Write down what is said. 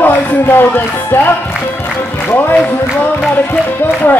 Boys who know this step. Boys who know how to kick, go for it.